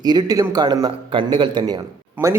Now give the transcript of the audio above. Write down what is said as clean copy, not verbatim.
ഇരുട്ടിലും കാണുന്ന കണ്ണുകൾ തന്നെയാണ്.